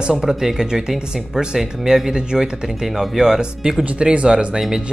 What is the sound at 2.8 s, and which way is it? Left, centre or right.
Speech, centre.